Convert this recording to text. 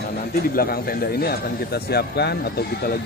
Nah, nanti di belakang tenda ini akan kita siapkan atau kita lagi